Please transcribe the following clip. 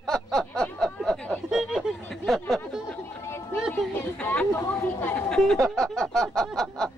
गरीब शराब भी नहीं पीता, तो भी रेस भी नहीं खेलता, तो वो भिखारी।